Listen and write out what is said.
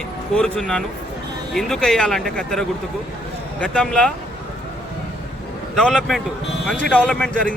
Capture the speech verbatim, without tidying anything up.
కోరుచున్నాను. ఎందుకు వేయాలంటే కత్తెర గుర్తుకు గతంలో డెవలప్మెంట్, మంచి డెవలప్మెంట్ జరిగింది.